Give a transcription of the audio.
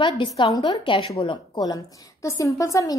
बाद डिस्काउंट और cash column. तो सिंपल सा।